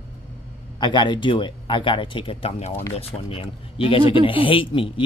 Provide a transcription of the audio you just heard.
I gotta do it. I gotta take a thumbnail on this one, man. You guys are gonna hate me.